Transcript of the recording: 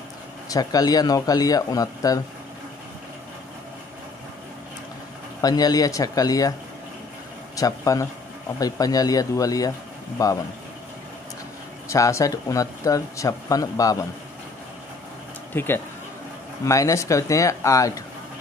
6 का लिया 9 का लिया 69, पंजा लिया 6 का लिया 56 और भाई पंजा लिया 2 लिया 52, 66 69 56 52, ठीक है। माइनस करते हैं 8।